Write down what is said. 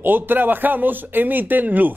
o trabajamos emiten luz.